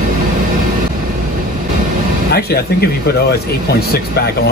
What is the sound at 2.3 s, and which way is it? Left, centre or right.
Speech, left.